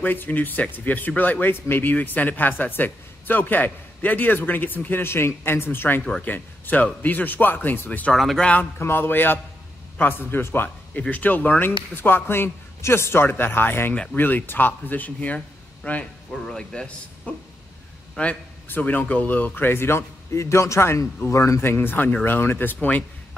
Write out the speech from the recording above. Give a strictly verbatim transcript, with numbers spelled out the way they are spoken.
Weights, you can do six. If you have super light weights, maybe you extend it past that six. It's okay. The idea is we're gonna get some conditioning and some strength work in. So these are squat cleans. So they start on the ground, come all the way up, process them through a squat. If you're still learning the squat clean, just start at that high hang, that really top position here, right? Where we're like this, boop, right? So we don't go a little crazy. Don't, don't try and learn things on your own at this point.